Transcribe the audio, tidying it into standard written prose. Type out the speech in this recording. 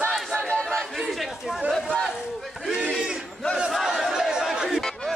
Jamais vaincu. Le peuple uni ne sera jamais vaincu.